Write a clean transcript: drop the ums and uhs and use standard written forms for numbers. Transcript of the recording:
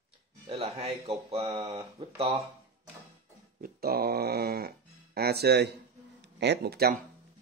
Đây là hai cục Victor AC S100.